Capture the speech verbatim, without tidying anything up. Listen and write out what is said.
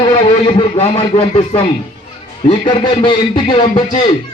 కూడా భోగిపూర్ గ్రామానికి పంపిస్తాం. ఇక్కడికే మీ ఇంటికి పంపించి.